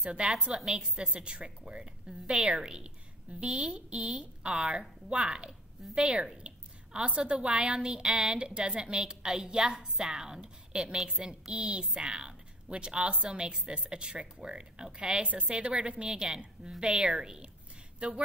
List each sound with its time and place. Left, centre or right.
0.0 s a woman's voice: right
0.3 s a woman's voice: centre